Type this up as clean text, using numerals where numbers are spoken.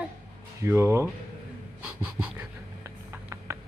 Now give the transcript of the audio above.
Yo.